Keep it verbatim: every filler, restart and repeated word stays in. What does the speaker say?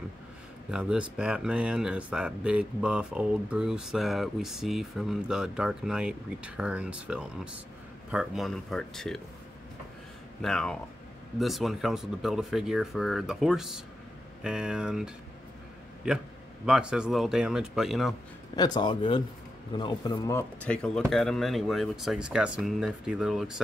Now this Batman is that big buff old Bruce that we see from the Dark Knight Returns films, part one and part two. Now, this one comes with a Build-A-Figure for the horse, and yeah, box has a little damage, but you know, it's all good. I'm gonna open him up, take a look at him anyway. Looks like he's got some nifty little accessories.